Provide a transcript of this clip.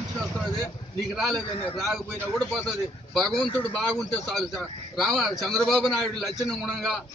వస్తుంది, నీకు రాలేదని రాకపోయినా కూడా పోతుంది. భగవంతుడు బాగుంటే చాలు. చంద్రబాబు నాయుడు లక్షణం గుణంగా.